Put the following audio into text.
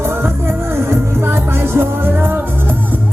ขอเสียงหน่อย มีบ้านไปโชว์เลยนะครับ